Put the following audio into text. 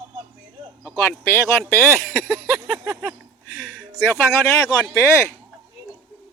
เอาก่อนเป๊ก่อนเป๊ เสือฟังเอาแน่ก่อนเป๊